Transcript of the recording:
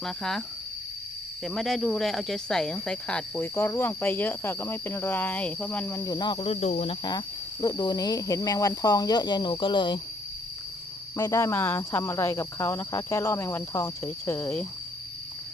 นะคะ แต่ไม่ได้ดูแลเอาใจใส่ใส่ขาดปุ๋ยก็ร่วงไปเยอะค่ะ ก็ไม่เป็นไร เพราะมันอยู่นอกฤดูนะคะ ฤดูนี้เห็นแมงวันทองเยอะยายหนูก็เลย ไม่ได้มาทำอะไรกับเขานะคะ แค่ล่อแมงวันทองเฉยๆ